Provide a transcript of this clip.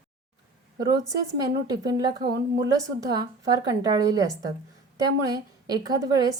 रोजचेच menu टिफिनला खाऊन मुलंसुद्धा फार कंटाळलेली असतात, त्यामुळे एखाद वेळेस.